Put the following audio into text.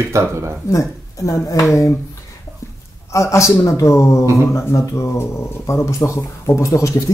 Δικτάτορα. Ναι, άσε με να το πάρω όπως το έχω σκεφτεί.